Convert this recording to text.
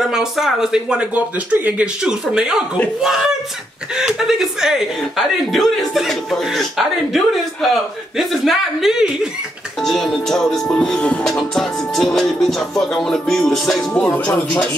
Them outside unless they want to go up the street and get shoes from their uncle. What? That nigga say, I didn't do this. I didn't do this though. This is not me. Gym and told it's believable. I'm toxic, tell every bitch I fuck I wanna be with a sex boy. I'm trying to try.